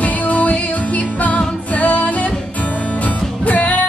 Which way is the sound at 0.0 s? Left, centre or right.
Left.